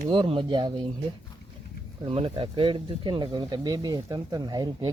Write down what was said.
ઓર મજા આવે એમ છે. પણ મને તો આ કઈ દુખે ને, હું તો બે બે ત્રણ ત્રણ હારું.